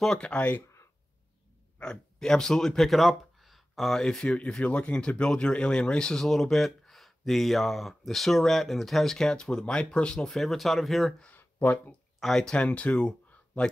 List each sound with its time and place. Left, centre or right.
0.2 s speech: left
1.8 s speech: centre
4.0 s speech: centre
10.1 s speech: centre
11.3 s a sound: left
12.2 s speech: centre
12.4 s speech: left